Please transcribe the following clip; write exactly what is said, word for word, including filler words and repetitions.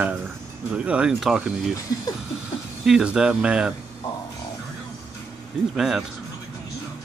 Matter. He's like, oh, I ain't talking to you. He is that mad. He's mad.